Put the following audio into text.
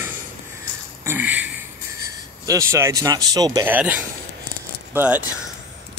This side's not so bad, but